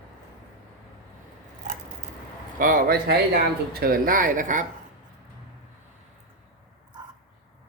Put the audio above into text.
ก็ไว้ใช้ยามฉุกเฉินได้นะครับ